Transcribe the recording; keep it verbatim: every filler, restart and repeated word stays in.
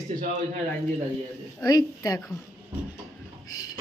সব এখানে লাইন দিয়ে দাঁড়িয়ে আছে। ওই দেখো।